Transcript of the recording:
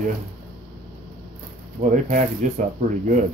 you. Well, they package this up pretty good.